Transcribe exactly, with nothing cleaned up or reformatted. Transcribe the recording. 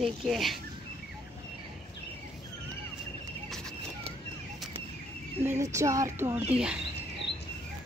देखिए मैंने चार तोड़ दिया।